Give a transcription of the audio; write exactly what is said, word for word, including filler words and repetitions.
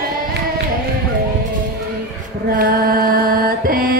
Ra.